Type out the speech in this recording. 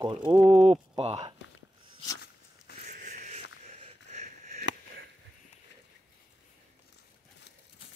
Opa!